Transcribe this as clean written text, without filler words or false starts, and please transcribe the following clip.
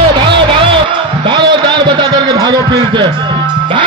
भागो भागो भागो, जान बचा करके भागो फिर से।